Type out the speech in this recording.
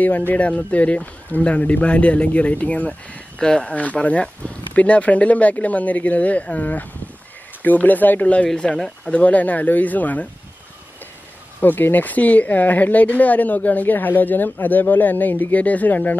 ഈ വണ്ടിയുടെ അന്നത്തെ ഒരു എന്താണ് ഡിമാൻഡ് അല്ലെങ്കിൽ റേറ്റിംഗ് എന്നൊക്കെ പറഞ്ഞ. പിന്നെ ഫ്രണ്ടിലും ബാക്കിലും വന്നിരിക്കുന്നത് ട്യൂബ്ലെസ് ആയിട്ടുള്ള വീൽസാണ്, അതുപോലെ തന്നെ അലോയ്സുമാണ്. ഓക്കെ, നെക്സ്റ്റ് ഈ ഹെഡ്ലൈറ്റിന്റെ കാര്യം നോക്കുകയാണെങ്കിൽ ഹലോജനും അതേപോലെ തന്നെ ഇൻഡിക്കേറ്റേഴ്സ് രണ്ടെണ്ണം.